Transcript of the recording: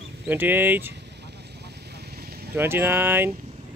28, 29.